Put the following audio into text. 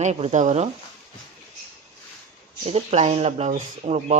இப்படி தான் வரும். இது ப்ளைனில் ப்ளவுஸ். உங்களுக்கு.